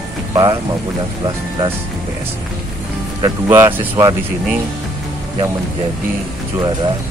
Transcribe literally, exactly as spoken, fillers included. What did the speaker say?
I P A maupun yang kelas sebelas I P S. Ada dua siswa di sini yang menjadi juara.